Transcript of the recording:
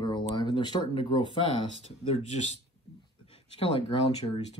Are alive, and they're starting to grow fast. They're just, it's kind of like ground cherries to